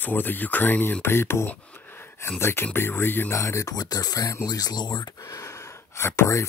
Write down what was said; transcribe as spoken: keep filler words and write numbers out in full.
For the Ukrainian people, and they can be reunited with their families, Lord. I pray.